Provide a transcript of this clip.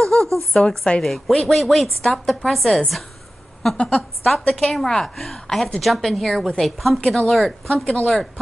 So exciting. Wait, wait, wait, stop the presses. Stop the camera. I have to jump in here with a pumpkin alert, pumpkin alert,